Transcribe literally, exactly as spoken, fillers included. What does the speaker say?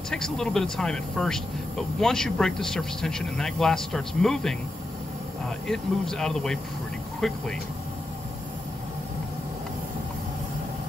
It takes a little bit of time at first, but once you break the surface tension and that glass starts moving, uh, it moves out of the way pretty quickly.